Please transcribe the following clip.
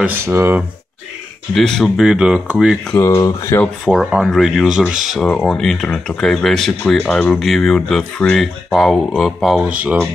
Guys, this will be the quick help for Android users on internet. Okay, basically I will give you the free pause.